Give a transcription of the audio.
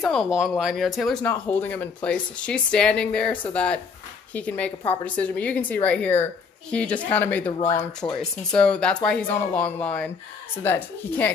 On a long line, you know, Taylor's not holding him in place. She's standing there so that he can make a proper decision. But you can see right here, he just kind of made the wrong choice. And so that's why he's on a long line, so that he can't.